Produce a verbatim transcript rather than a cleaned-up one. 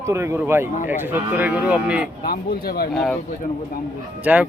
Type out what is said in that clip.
সত্তরের গরু ভাই, একশো সত্তরের গরু আপনি দাম বলছে ভাই, নব্বই পঁচানব্বই দাম বলছে। যাই হোক।